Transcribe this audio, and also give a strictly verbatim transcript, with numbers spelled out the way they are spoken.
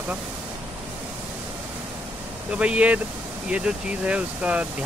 का। तो भाई ये ये जो चीज़ है उसका ध्यान।